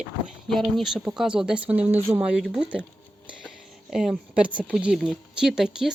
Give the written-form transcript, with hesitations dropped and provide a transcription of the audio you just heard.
Я раніше показувала, десь вони внизу мають бути перцеподібні. Ті такі.